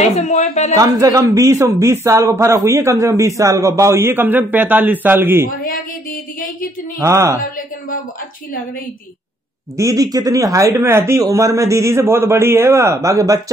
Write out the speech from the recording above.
ऐसे मोए पहले कम से कम 20 साल को फर्क हुई है, कम से कम 20 साल को बाऊ ये कम से कम 45 साल की। और यहाँ की दीदी गई कितनी, हाँ। मतलब लेकिन वो अच्छी लग रही थी। दीदी कितनी हाइट में थी, उम्र में दीदी से बहुत बड़ी है वह, बाकी बच्चा।